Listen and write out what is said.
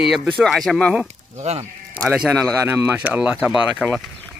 يبسوه عشان ما هو؟ الغنم. علشان الغنم، ما شاء الله تبارك الله.